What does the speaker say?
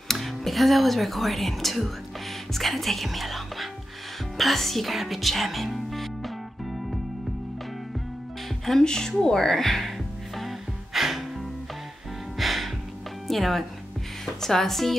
Because I was recording too, it's kind of taking me a long while. Plus, you gotta be jamming. And I'm sure, you know what? So I'll see you.